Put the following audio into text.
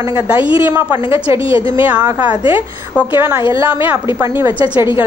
பண்ணுங்கள், தைரியமாக பண்ணுங்கள், செடி எதுவுமே ஆகாது. ஓகேவா? நான் எல்லாமே அப்படி பண்ணி வச்ச செடிகள்.